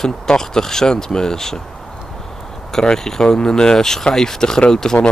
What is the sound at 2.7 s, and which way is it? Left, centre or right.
Speech, centre.